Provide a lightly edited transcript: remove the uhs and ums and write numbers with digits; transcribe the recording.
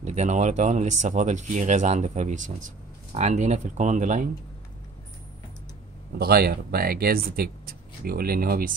ده نورت اهو، أنا لسه فاضل فيه غاز عندي فبي sense. عندي هنا في ال command line اتغير بقى gas detect، بيقول لي ان هو.